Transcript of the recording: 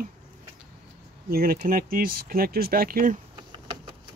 You're going to connect these connectors back here.